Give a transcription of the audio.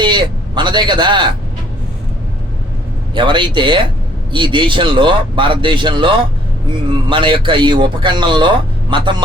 మనదే కదా. ఎవరైతే ఈ దేశంలో, భారతదేశంలో, మన యొక్క ఈ ఉపఖండంలో మతం